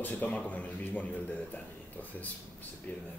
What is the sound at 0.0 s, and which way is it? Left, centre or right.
A man's voice, left.